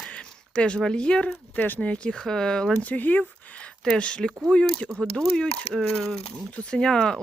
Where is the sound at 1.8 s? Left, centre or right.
Left.